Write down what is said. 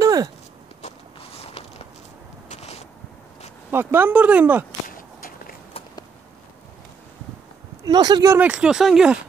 Değil mi? Bak ben buradayım bak. Nasıl görmek istiyorsan gör.